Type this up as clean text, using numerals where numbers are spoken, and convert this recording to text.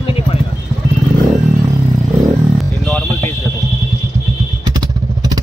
नहीं पड़ेगा। ये नॉर्मल पीस देखो।